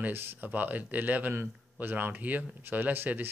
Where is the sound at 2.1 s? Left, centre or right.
Right.